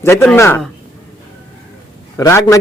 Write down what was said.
যাইতেন না? রাগ।